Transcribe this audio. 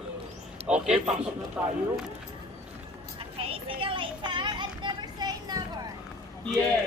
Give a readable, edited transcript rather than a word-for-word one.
Okay, pasok na tayo. Okay, see you later and never say never. Yes.